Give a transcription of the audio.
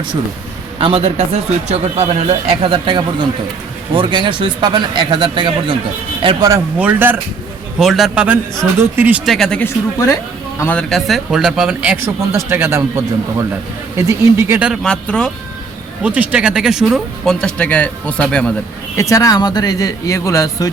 শুরু। আমাদের কাছে সুইচ সকেট পাবেন হলো 1000 টাকা পর্যন্ত। ফোর গ্যাংয়ের সুইচ পাবেন 1000 টাকা পর্যন্ত। এরপরে হোল্ডার পাবেন শুধু 30 টাকা থেকে শুরু করে আমাদের কাছে হোল্ডার পাবেন 150 টাকা দাম পর্যন্ত হোল্ডার। এই যে ইন্ডিকেটার মাত্র 25 টাকা থেকে শুরু, 50 টাকায় পৌঁছাবে আমাদের। এছাড়া আমাদের এই যে ইয়েগুলা সুইচ।